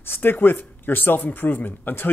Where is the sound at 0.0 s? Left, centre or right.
Left.